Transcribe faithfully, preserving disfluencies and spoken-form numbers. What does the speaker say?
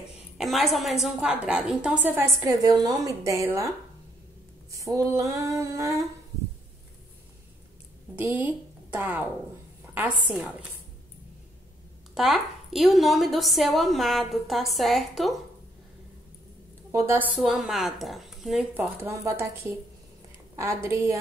É mais ou menos um quadrado. Então, você vai escrever o nome dela, fulana de tal. Assim, olha. Tá? E o nome do seu amado, tá certo? Ou da sua amada, não importa. Vamos botar aqui, Adriana.